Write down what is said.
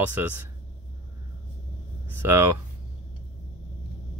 Houses. So.